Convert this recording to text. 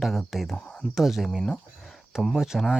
ಆಗುತ್ತೆ ಇದು ಅಂಥ ಜಮೀನು ತುಂಬ ಚೆನ್ನಾಗಿ.